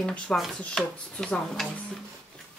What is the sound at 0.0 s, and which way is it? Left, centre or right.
Speech, centre.